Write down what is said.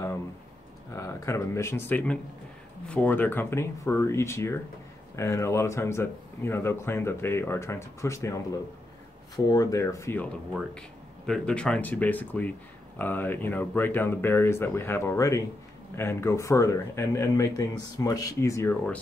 kind of a mission statement for their company for each year. And a lot of times that, they'll claim that they are trying to push the envelope for their field of work. They're trying to basically, break down the barriers that we have already and go further and make things much easier or